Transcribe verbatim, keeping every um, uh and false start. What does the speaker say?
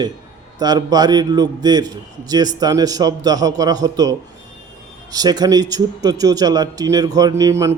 তার বাড়ির লোকদের যে স্থানে শবদাহ করা হতো, সেখানেই ছোট্ট চৌচালা টিনের ঘর নির্মাণ।